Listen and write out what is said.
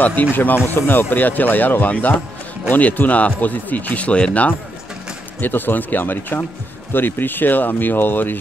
A tým, že mám osobného priateľa Jaro Vanda, on je tu na pozícii číslo 1, je to slovenský Američan, ktorý prišiel a mi hovorí,